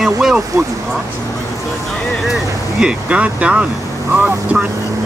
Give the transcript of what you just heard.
Well for you, man. You get gunned down and all turned.